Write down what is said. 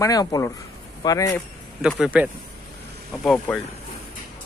Rupane apa, Lur? Rupane ndok bebek apa-apa iki?